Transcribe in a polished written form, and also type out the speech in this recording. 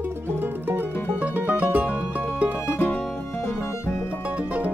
(no speech)